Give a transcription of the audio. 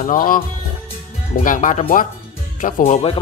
Nó 1300W, rất phù hợp với các.